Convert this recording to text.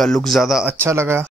Look ज़्यादा अच्छा लगा।